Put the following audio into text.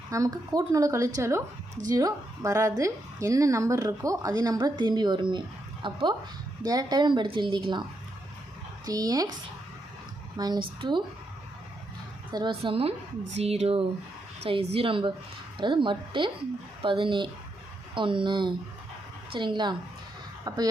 நமக்கு கூட்டினாலும் கழிச்சாலும் ஜீரோ வராது. என்ன நம்பர் இருக்கோ அதே நம்பரை திரும்பி வருமே. அப்போது டேரெக்டாகவே நம்ம எடுத்து எழுதிக்கலாம். 3x minus 2 சர்வசமம் zero, sorry, zero number, அதாவது மட்டு 11. சரிங்களா? அப்போ.